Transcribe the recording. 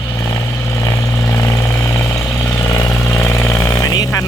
อันนี้คัน